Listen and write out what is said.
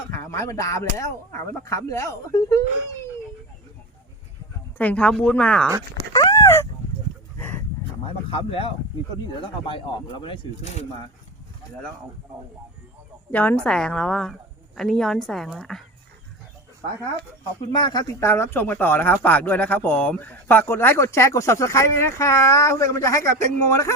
หาไม้มาดามแล้ว หาไม้มาค้ำแล้ว ใส่รองเท้าบูทมาเหรอ หาไม้มาค้ำแล้วมีต้นนี้เดี๋ยวต้องเอาใบออกเราไม่ได้ถือเครื่องมือมาเดี๋ยวเราต้องเอา ย้อนแสงแล้วอ่ะ อันนี้ย้อนแสงแล้วอะ ไปครับ ขอบคุณมากครับ ติดตามรับชมกันต่อนะครับ ฝากด้วยนะครับผม ฝากกดไลค์ กดแชร์ กด subscribe ด้วยนะครับเพื่อเป็นกำลังใจให้กับแตงโมนะครับ